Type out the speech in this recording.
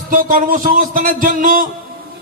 কর্মসংস্থানের জন্য।